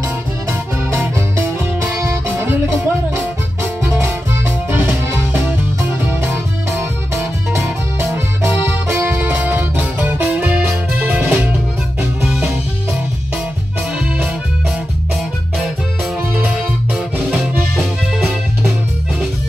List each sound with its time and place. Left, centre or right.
2.2 s music: right
5.9 s music: right
9.4 s music: right
16.5 s music: centre